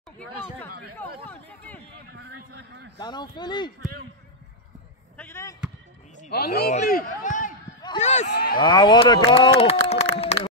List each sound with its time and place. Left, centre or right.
1.2 s a man's voice: centre
2.1 s a man's voice: right
3.0 s speech: centre
5.1 s speech: centre
6.3 s speech: left
8.3 s speech: left
8.5 s speech: centre
10.2 s run: left